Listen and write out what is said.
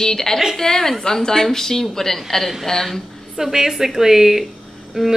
She'd edit them and sometimes she wouldn't edit them. So basically,